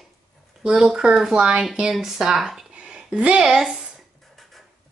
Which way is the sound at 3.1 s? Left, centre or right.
Right.